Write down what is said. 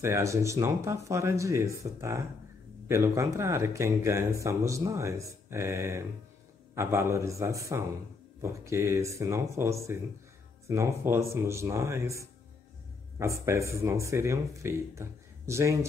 A gente não tá fora disso, tá? Pelo contrário, quem ganha somos nós. É a valorização. Porque se não fôssemos nós, as peças não seriam feitas. Gente,